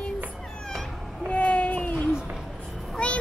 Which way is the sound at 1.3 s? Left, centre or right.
Left.